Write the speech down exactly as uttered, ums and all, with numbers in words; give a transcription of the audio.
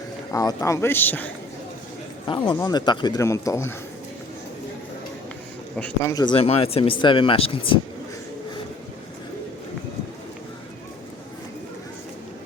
А отам вище, там воно не так відремонтовано. Тож там вже займаються місцеві мешканці.